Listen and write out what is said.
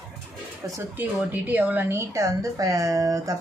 இப்போ சுற்றி ஓட்டிட்டு எவ்வளோ நீட்டாக வந்து கப்.